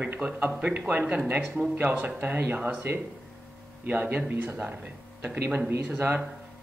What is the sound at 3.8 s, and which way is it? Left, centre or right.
Speech, right.